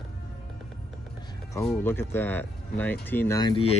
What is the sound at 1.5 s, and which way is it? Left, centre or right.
Speech, centre.